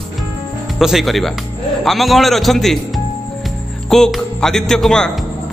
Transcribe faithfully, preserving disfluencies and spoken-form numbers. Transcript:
ରୋଷେଇ କରିବା। ଆମ ଗହଣରେ ଅଛନ୍ତି କୁକ୍ ଆଦିତ୍ୟ କୁମାର।